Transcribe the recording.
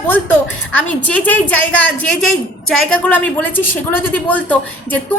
বলতো, আমি যে যেই জায়গাগুলো আমি বলেছি সেগুলো যদি বলতো যে তুমি।